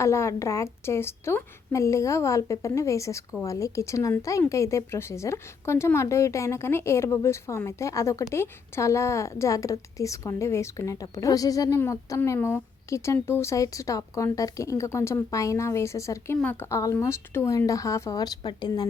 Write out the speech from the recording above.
అలా డ్రాగ్ చేస్తూ మెల్లిగా వాల్పేపర్ని వేసేసుకోవాలి. కిచెన్ అంతా ఇంకా ఇదే ప్రొసీజర్. కొంచెం అటు ఇటు అయినా కానీ air bubbles form అవుతాయి, అదొకటి చాలా జాగ్రత్త తీసుకోండి వేసుకునేటప్పుడు. ప్రొసీజర్ని మొత్తం మేము kitchen 2 sides top కౌంటర్కి ఇంకా కొంచెం పైన వేసేసరికి మాకు ఆల్మోస్ట్ 2.5 అవర్స్ పట్టిందండి.